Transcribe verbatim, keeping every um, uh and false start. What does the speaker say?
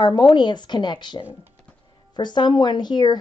Harmonious connection. For someone here.